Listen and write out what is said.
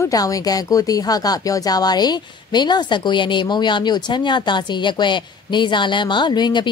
တာဝန်ခံကိုတီဟကပြောကြားပါတယ်။ မေလ19ရက်နေ့ မုံရွာမြို့ချမ်းမြသာစည်ရပ်ကွက်နေစာလမ်းမှာလွင်ငပီ